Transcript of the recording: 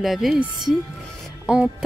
L'avez ici en